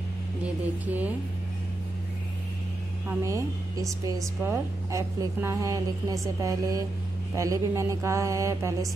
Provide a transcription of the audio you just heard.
ये देखिए, हमें इस पेज पर F लिखना है। लिखने से पहले भी मैंने कहा है, पहले।